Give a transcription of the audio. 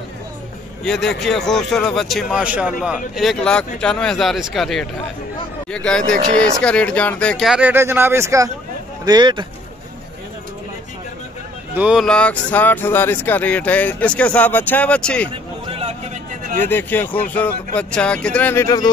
ये देखिए खूबसूरत बच्ची माशाअल्लाह, 1,95,000 इसका रेट है। ये गाय देखिए, इसका रेट जानते हैं, क्या रेट है जनाब इसका? रेट 2,60,000 इसका रेट है। इसके साथ बच्चा है बच्ची? ये देखिए खूबसूरत बच्चा, कितने लीटर दूध?